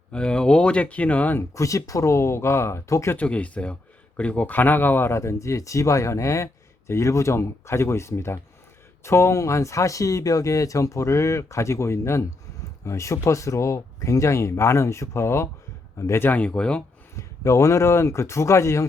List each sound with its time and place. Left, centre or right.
0.1 s speech: centre
1.4 s speech: left
3.2 s speech: centre; by 16.3 s left
16.5 s speech: centre
17.2 s speech: left